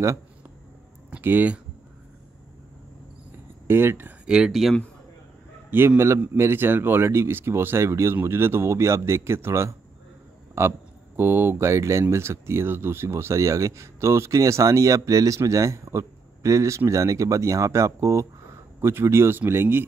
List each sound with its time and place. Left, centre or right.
1.1 s speech: right
3.3 s a sound: right
4.3 s speech: centre
5.7 s speech: right